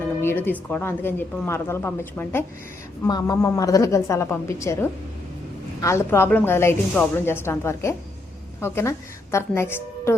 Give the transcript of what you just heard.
నేను వీడియో తీసుకోవడం. అందుకని చెప్పి మా మరదలు పంపించమంటే మా అమ్మమ్మ మరదలు కలిసి అలా పంపించారు. వాళ్ళ ప్రాబ్లం కదా, lighting problem just అంతవరకే. ఓకేనా. తర్వాత నెక్స్ట్.